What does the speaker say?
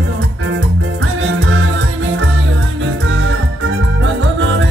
Ay, mi tío, ay, mi tío, ay, mi tío, cuando no.